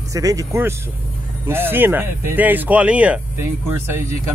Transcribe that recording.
Você vende curso? Ensina? Tem a escolinha? Tem curso aí de